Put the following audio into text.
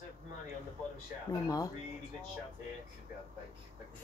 Normal.